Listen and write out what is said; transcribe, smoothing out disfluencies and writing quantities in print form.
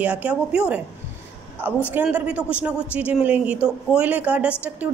क्या वो प्योर है? अब उसके अंदर भी तो कुछ ना कुछ चीज़ें मिलेंगी। तो कोयले का डिस्ट्रक्टिव।